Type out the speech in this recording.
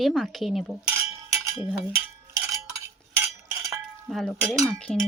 মাখিয়ে নেব। এভাবে ভালো করে মাখিয়ে।